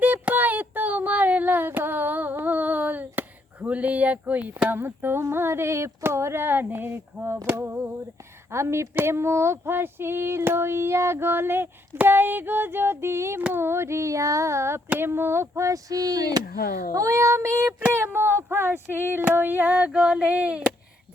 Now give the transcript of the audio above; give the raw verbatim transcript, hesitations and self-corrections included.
পাই তোমার লাগল, খুলিয়া কইতাম তোমারে পরাণের খবর। আমি প্রেম ফাঁসি লইয়া গলে যাই গো যদি মরিয়া, প্রেম ফাঁসি, ওই আমি প্রেম ফাঁসি লইয়া গলে।